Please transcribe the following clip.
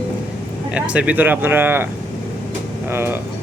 অ্যাপসের ভিতরে আপনারা।